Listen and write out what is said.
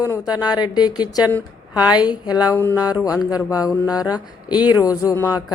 Nutana Reddy kitchen. Hi, ఎలా ఉన్నారు? అందరు బాగున్నారా? ఈరోజు మా